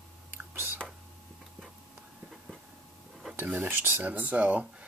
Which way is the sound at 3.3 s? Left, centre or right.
Right.